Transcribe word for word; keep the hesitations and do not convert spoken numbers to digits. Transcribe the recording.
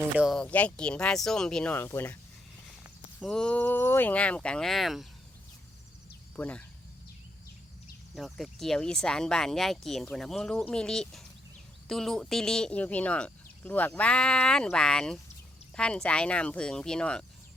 ดอกยายกินผ้าส้มพี่น้องพูนะ โอ้ยงามกะงาม พูนะ ดอกกระเกียวอีสานบ้านยายกินพูนะมุลุมิลิ ตุลุติลิอยู่พี่น้องลวกหวานหวาน พันสายน้ำผึ่งพี่น้อง